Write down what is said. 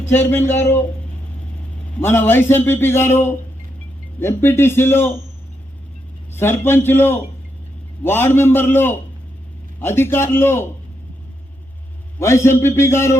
Chairman గారు, మన vice MPP గారు, ఎంపీటీసీలు, సర్పంచ్లు, వార్డు మెంబర్లు, అధికారులు, వైస్ ఎంపీపీ గారు.